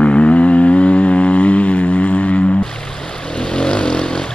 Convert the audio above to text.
(no speech)